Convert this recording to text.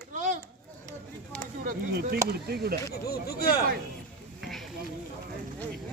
தூக்கி விடு, தூக்கி விடு.